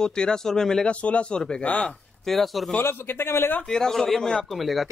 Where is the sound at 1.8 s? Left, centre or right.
Centre.